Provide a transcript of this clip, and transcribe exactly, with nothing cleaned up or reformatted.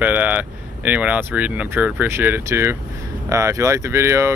But uh, anyone else reading, I'm sure would appreciate it too. Uh, if you like the video,